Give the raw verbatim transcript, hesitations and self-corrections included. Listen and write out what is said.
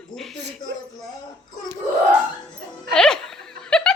ಗುರ್ತು ಹಿಡಿತಾರತ್ಲ.